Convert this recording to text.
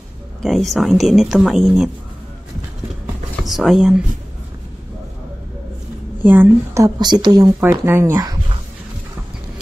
Guys, so hindi nito mainit. So, ayan. Yan. Tapos, ito yung partner niya.